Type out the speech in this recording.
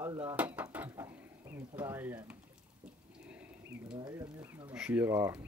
Im Freien. Shira.